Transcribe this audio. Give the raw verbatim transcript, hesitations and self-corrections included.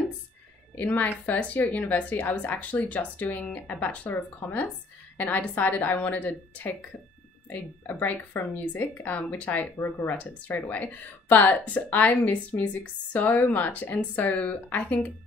In my first year at university, I was actually just doing a Bachelor of Commerce, and I decided I wanted to take a, a break from music, um, which I regretted straight away. But I missed music so much. And so I think